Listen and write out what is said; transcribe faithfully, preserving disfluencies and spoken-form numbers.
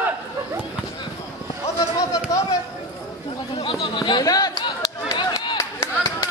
Beyler.